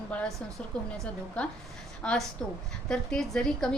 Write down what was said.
बाळाला संसर्ग होण्याचा धोका असतो. तर ते जरी कमी.